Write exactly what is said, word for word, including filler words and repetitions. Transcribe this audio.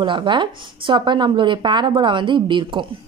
So அப்போ நம்மளுடைய parabola வந்து இப்படி இருக்கும்.